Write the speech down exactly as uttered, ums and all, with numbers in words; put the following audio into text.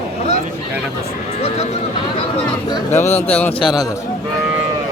ব্যবধান তো এখন চার হাজার।